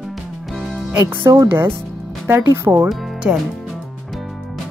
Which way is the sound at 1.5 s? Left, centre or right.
Right.